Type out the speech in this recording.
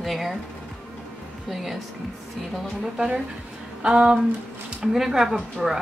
There, so you guys can see it a little bit better. I'm gonna grab a brush.